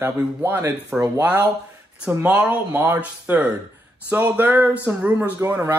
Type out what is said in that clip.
that we wanted for a while, tomorrow, March 3rd. So there are some rumors going around.